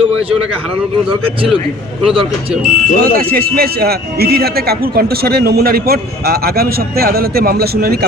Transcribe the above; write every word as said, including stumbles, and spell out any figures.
বয়সে ওনাকে হারানোর কোনো দরকার ছিল কি? কোনো দরকার ছিল না। শেষমেশ ইডির হাতে কাকুর কণ্ঠস্বরের নমুনা রিপোর্ট। আগামী সপ্তাহে আদালতে মামলা শুনানি।